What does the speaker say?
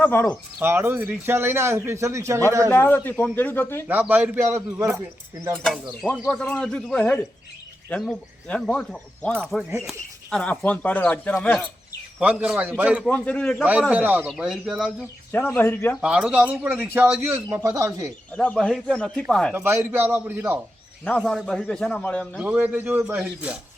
ભાડું? ભાડું રિક્ષા લઈને આવ્યો, સ્પેશિયલ રિક્ષા લઈને આવ્યો. મારે એટલે આવ્યો તે કોમ કર્યું હતું? ના, 2 રૂપિયા આલો, પિંડાને ફોન કરો. ફોન કોઈ કરવાનો નથી, તું હેડ. એમ ફોન ફોન આખો હેડ. અરે આ ફોન પાડે રાજ અમે. ફોન કરવા છે. કોમ કર્યું એટલે પડે છે. 2 રૂપિયા લાવો તો 2 રૂપિયા લાવજો. શેના 2 રૂપિયા? ભાડું તો આલવું પડે, રિક્ષા વાળો ગયો મફત આવશે. એટલે 2 રૂપિયા નથી પાહે. તો 2 રૂપિયા આલવા પડશે, લાવો. ના સારે, 2 રૂપિયા શેના મળે એમને? જોવે એટલે જોવે 2 રૂપિયા.